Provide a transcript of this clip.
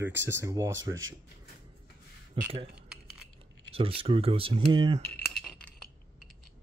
The existing wall switch. Okay, so the screw goes in here.